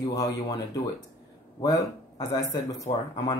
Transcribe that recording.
You how you want to do it. Well, as I said before, I'm on